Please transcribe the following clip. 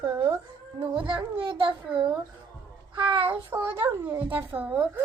노랑 유다프, 소정 유다프.